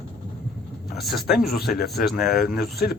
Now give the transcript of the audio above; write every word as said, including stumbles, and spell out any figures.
Системні зусилля — це ж не, не зусилля.